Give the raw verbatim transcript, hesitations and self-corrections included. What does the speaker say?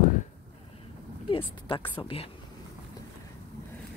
Jest tak sobie.